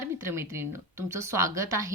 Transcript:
मित्रमैत्रिणींनो, तुमचं स्वागत आहे.